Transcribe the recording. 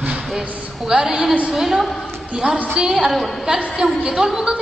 Es jugar ahí en el suelo, tirarse, a revolcarse, aunque todo el mundo te